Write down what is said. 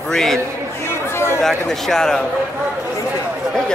Reed, back in the shadow.